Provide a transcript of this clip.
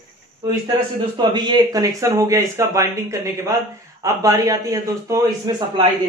तो इस तरह से दोस्तों अभी ये कनेक्शन हो गया इसका बाइंडिंग करने के बाद। अब बारी आती है दोस्तों इसमें सप्लाई देने।